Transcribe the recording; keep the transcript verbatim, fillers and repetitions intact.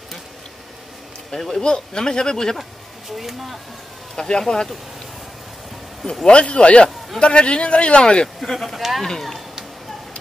Ibu, ibu, namanya siapa ibu siapa? Ibu Ina. Kasih ampel satu. Uangnya situ aja. Ntar saya di sini ntar hilang lagi. Enggak.